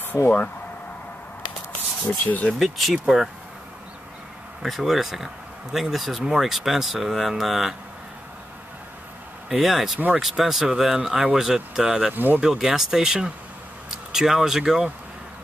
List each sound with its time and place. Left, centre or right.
1.7 s a sound: left
2.6 s speech: centre
4.6 s speech: centre
9.5 s speech: centre
9.9 s speech: right
10.2 s speech: centre
12.1 s speech: right
12.4 s speech: centre